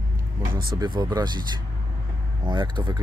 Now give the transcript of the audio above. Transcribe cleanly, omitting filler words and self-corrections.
Można sobie wyobrazić, o, jak to wygląda.